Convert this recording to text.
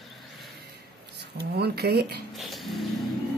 سخون كي.